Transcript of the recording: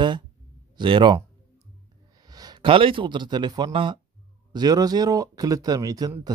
0። ካልኣይቲ ቁፅሪ ቴሌፎንና 00 200።